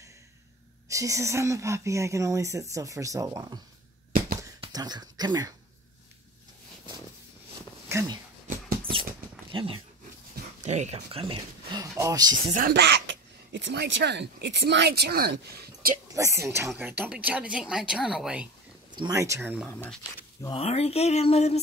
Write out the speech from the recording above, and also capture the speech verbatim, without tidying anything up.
She says, I'm a puppy. I can only sit still for so long. Tonka, come here. Come here. Come here. There you go. Come here. Oh, she says, I'm back. It's my turn. It's my turn. J- listen, Tonka, don't be trying to take my turn away. It's my turn, Mama. You already gave him a